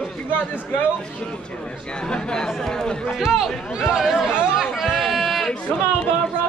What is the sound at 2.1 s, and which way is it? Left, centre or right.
Speech, centre.